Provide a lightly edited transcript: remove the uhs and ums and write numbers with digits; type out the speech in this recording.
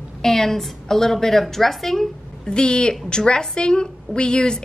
And a little bit of dressing. The dressing, we use